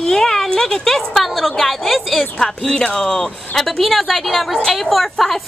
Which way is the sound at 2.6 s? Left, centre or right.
Centre.